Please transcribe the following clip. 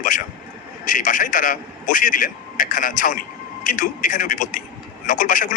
বাসা। সেই বাসায় তারা বসিয়ে দিলেন একখানা ছাউনি। কিন্তু এখানেও বিপত্তি। নকল বাসাগুলো।